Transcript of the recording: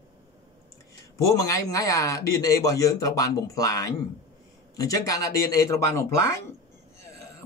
ព្រោះមួយថ្ងៃមួយថ្ងៃអា DNA របស់យើងត្រូវបានបំផ្លាញ។ អញ្ចឹងកាលណា DNA ត្រូវបានបំផ្លាញ